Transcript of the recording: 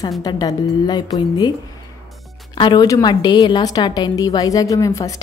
అంతా డల్ అయిపోయింది. ఆ రోజు మా డే ఎలా స్టార్ట్ అయింది, వైజాగ్లో మేము ఫస్ట్